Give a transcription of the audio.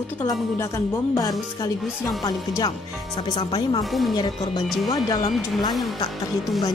Telah menggunakan bom baru sekaligus yang paling kejam, sampai-sampai mampu menyeret korban jiwa dalam jumlah yang tak terhitung banyak.